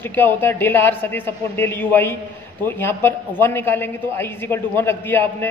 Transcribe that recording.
क्या होता है, डेल आर सदिश upon del you आई। तो यहाँ पर 1 निकालेंगे तो I is equal to 1 रख दिया आपने।